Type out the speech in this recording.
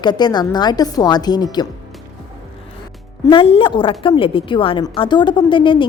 നന്നായിട്ട് സ്വാധീനിക്കും. നല്ല ഉറക്കം ലഭിക്കുവാനും അതോടൊപ്പം തന്നെ.